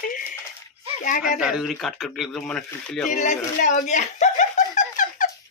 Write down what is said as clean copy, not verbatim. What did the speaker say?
क्या कर रहे हो? दाढ़ी उड़ी काट करके एकदम माने चिल्ला चिल्ला हो गया।